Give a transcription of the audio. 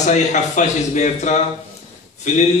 ሓፋሽ ህዝቢ ኤርትራ ፍልልይ።